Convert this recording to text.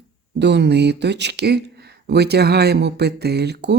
До ниточки, витягаємо петельку.